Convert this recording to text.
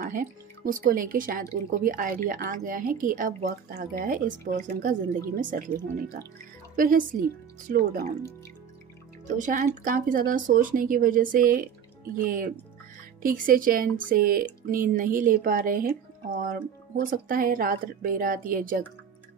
है, उसको लेके शायद उनको भी आइडिया आ गया है कि अब वक्त आ गया है इस पर्सन का ज़िंदगी में सेटल होने का। फिर है sleep, slow down. तो शायद काफ़ी ज़्यादा सोचने की वजह से ये ठीक से चैन से नींद नहीं ले पा रहे हैं और हो सकता है रात बेरात ये जग।